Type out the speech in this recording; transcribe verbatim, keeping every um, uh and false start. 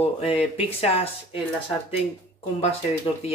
Eh, pizzas en la sartén con base de tortilla.